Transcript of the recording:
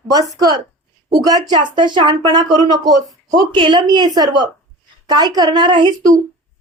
बस कर, उगाच जास्त शहाणपणा करू नकोस. हो, केलं मी हे सर्व. काय करणार आहेस तू?